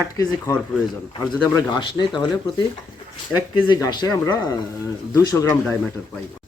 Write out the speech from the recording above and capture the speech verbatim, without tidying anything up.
আট কেজি খড় প্রয়োজন। আর যদি আমরা ঘাস নেই তাহলে প্রতি এক কেজি ঘাসে আমরা দুশো গ্রাম ডাইম্যাটার পাই।